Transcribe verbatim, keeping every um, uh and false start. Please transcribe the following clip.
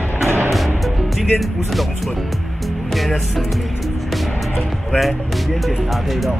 今天不是农村，我们今天在市里面检查。OK，我们今天检查这一栋。